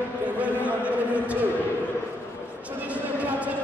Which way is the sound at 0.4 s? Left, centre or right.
Centre.